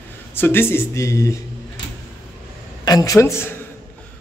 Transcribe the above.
So this is the entrance.